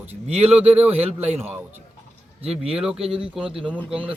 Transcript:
উচিত, বিএলওদেরও হেল্পলাইন হওয়া উচিত, যে বিএলওকে যদি কোনো তৃণমূল কংগ্রেস।